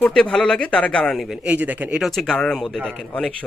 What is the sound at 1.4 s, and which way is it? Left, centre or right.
Speech, right.